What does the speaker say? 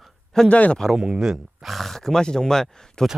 현장에서 바로 먹는 그 맛이 정말 좋잖아요.